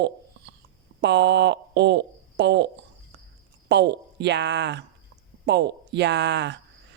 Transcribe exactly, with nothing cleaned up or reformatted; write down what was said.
ปอโอโป โปยา โปยา